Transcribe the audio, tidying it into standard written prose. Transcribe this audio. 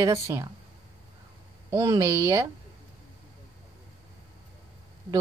Assim, ó. 1 meia,